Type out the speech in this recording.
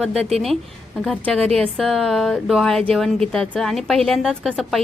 पद्धतीने घरच्या घरी असं डोहाळ्या जेवण गीताचं आणि पहिल्यांदाच कसं.